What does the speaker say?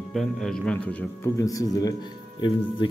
Ben Ercüment Hoca. Bugün sizlere evinizdeki